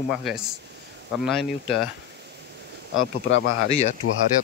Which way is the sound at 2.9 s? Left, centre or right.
Left.